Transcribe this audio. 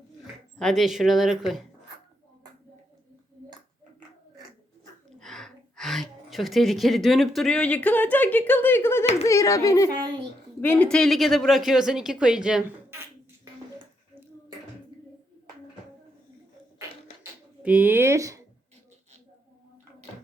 Hadi şuralara koy. Ay, çok tehlikeli, dönüp duruyor. Yıkılacak, yıkıldı, yıkılacak Zehra beni. Sen Beni tehlikede bırakıyorsun. İki koyacağım. Bir.